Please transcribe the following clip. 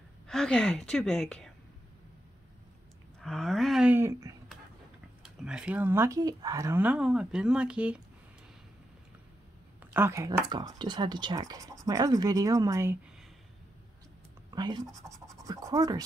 Okay, too big. All right. Am I feeling lucky? I don't know. I've been lucky. Okay, let's go. Just had to check. My other video, my recorder.